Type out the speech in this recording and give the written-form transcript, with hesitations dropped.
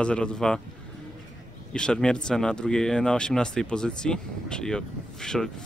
02 i Szermierce na 18 pozycji, czyli w